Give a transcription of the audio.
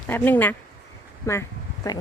แป๊บหนึ่งนะ มาแกว่ง